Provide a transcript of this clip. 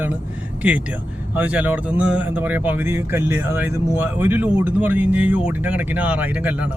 കയറ്റുക. അത് ചിലയിടത്തുനിന്ന് എന്താ പറയുക പകുതി കല്ല്, അതായത് ഒരു ലോഡ് എന്ന് പറഞ്ഞു കഴിഞ്ഞാൽ ഈ ഓടിന്റെ കണക്കിന് 6000 കല്ലാണ്.